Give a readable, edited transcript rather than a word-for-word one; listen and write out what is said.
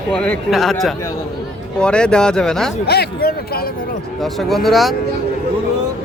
আচ্ছা, পরে দেওয়া যাবে না। দর্শক বন্ধুরা।